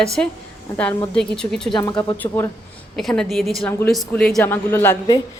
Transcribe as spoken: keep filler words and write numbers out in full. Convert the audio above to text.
আছে, তার মধ্যে কিছু কিছু জামা কাপড় চোপড় এখানে দিয়ে দিয়েছিলাম, গুলো স্কুলে এই জামাগুলো লাগবে।